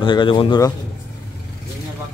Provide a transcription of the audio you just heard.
হয়ে গেছে বন্ধুরা।